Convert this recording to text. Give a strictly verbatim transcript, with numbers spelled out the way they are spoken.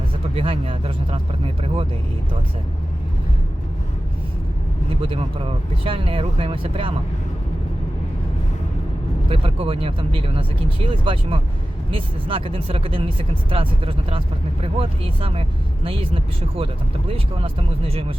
Запобігання дорожньо-транспортної пригоди, і то це. Не будемо про печальне, рухаємося прямо. Припарковані автомобілі у нас закінчились. Бачимо місце, знак один сорок один, місце концентрації дорожньо-транспортних пригод і саме наїзд на пішохода. Там табличка у нас, тому знижуємо.